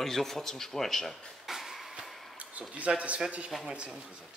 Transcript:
Und ich sofort zum Spur einsteigen. So, die Seite ist fertig, machen wir jetzt die andere Seite.